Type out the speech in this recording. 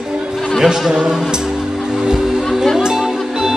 Fiesta.